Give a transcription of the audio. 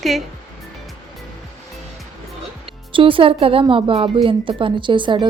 చూశారు కదా మా బాబు ఎంత పని చేశాడో.